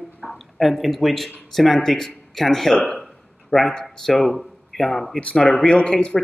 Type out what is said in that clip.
and in which semantics can help, right? So it's not a real case for